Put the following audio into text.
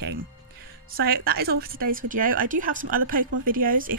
So that is all for today's video. I do have some other Pokemon videos. If